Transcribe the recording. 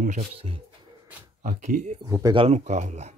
Vou mostrar pra vocês. Aqui, eu vou pegar lá no carro lá.